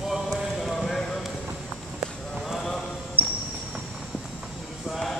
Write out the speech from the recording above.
Ball players got our hands up, got our line up to the side.